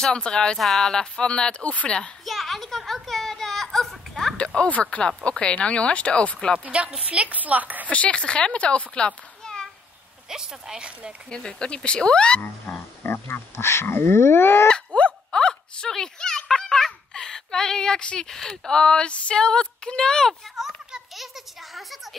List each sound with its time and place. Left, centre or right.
0.0 s speech: centre
0.6 s speech: centre
0.9 s speech: centre
2.2 s a sound: centre
4.6 s speech: left
6.6 s speech: right
7.9 s speech: left
10.3 s a woman's voice: centre
11.2 s speech: centre
13.0 s speech: left
15.0 s a sound: left
18.4 s speech: centre
20.5 s a sound: centre